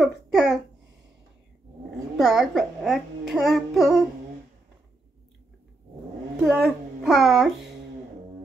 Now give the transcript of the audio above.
Start a couple plus.